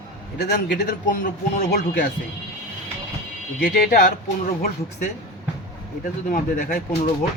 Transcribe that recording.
এটা দেন গেটে দেন 15 ভোল্ট ঢুকে আছে, গেটে এটার 15 ভোল্ট ঢুকছে। এটা যদি মাপ দিয়ে দেখাই 15 ভোল্ট।